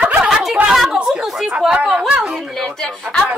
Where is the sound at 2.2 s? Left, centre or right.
Centre.